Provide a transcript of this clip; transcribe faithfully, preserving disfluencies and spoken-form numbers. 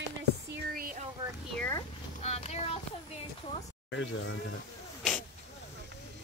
Miss Siri over here. Um, they're also very cool. There's on.